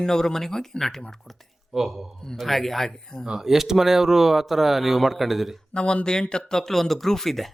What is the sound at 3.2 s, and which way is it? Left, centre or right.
Speech, centre.